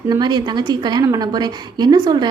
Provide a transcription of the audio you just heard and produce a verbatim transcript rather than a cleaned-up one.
இந்த மாதிரி என் தங்கச்சிக்கு கல்யாணம் பண்ண போகிறேன். என்ன சொல்கிற?